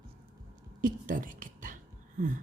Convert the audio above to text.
읽다도 있겠다.